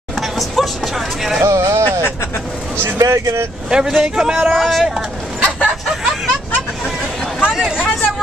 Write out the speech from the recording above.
I was pushing trying to get it. All right. She's making it. Everything come out all right? How'd that work?